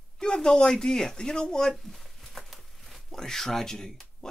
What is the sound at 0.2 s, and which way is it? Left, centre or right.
Speech, centre.